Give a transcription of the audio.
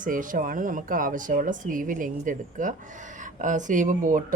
ശേഷമാണ് നമുക്ക് ആവശ്യമുള്ള സ്ലീവ് ലെങ്ത് എടുക്കുക. Sleeve bottom.